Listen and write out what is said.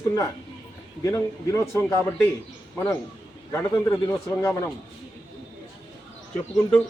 దినోత్సవం కాబట్టి మనం గణతంత్ర దినోత్సవంగా మనం చెప్పుకుంటూ.